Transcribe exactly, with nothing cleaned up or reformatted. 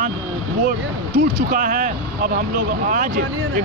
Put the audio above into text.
वो टूट चुका है। अब हम लोग आज एक।